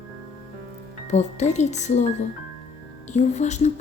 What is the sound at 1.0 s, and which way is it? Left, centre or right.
Speech, left.